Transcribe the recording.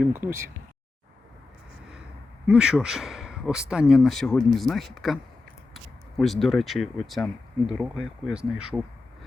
Вімкнусь. Ну що ж, остання на сьогодні знахідка. Ось, до речі, оця дорога, яку я знайшов.